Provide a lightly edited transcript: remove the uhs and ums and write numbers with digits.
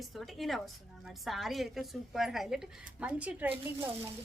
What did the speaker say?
తోటి ఇలా వస్తుంది అనమాట. శారీ అయితే సూపర్ హైలైట్, మంచి ట్రెండింగ్లో ఉందండి.